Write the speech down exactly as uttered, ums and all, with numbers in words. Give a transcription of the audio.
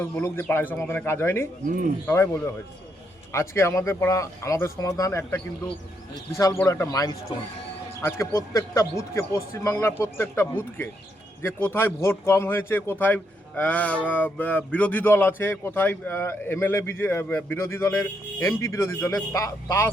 বলুক যে পাড়ায় সমাধানে কাজ হয়নি, সবাই বলবে হয়েছে। আজকে আমাদের পাড়া আমাদের সমাধান একটা কিন্তু বিশাল বড় একটা মাইলস্টোন। আজকে প্রত্যেকটা বুথকে, পশ্চিমবাংলার প্রত্যেকটা বুথকে যে কোথায় ভোট কম হয়েছে, কোথায় আহ, বিরোধী দল আছে, কোথায় এমএলএ বিরোধী দলের, এমপি বিরোধী দলের, তা তা।